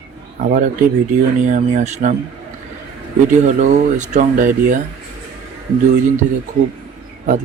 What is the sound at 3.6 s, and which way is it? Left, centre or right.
Speech, right.